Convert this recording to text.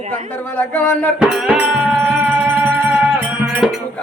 గంధర్వ లగ్గం అన్నారు.